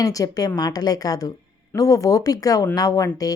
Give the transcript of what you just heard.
నేను చెప్పే మాటలే కాదు, నువ్వు ఓపిగ్గా ఉన్నావు అంటే.